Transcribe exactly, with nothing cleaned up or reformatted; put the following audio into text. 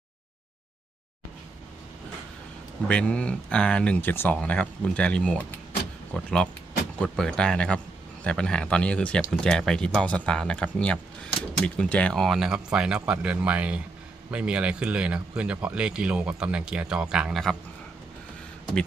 เบนซ์ อาร์ หนึ่งเจ็ดสอง นะครับ กุญแจรีโมท กดล็อก กดเปิดได้นะครับ แต่ปัญหาตอนนี้ก็คือเสียบกุญแจไปที่เบ้าสตาร์ทนะครับ เงียบ บิดกุญแจ on นะครับ ไฟหน้าปัดเรือนไมล์ไม่มีอะไรขึ้นเลยนะครับ ขึ้นเฉพาะเลขกิโลกับตำแหน่งเกียร์จอกลางนะครับ บิด